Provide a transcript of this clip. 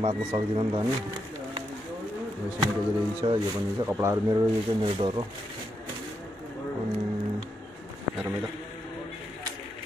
बाँच्न सक्दिनँ नि त। अनि यो सेनिटाइजर यही छ, यो पनि छ कपडाहरू मेरो, यो चाहिँ मेरो डर हो। अनि हेरौँ है त।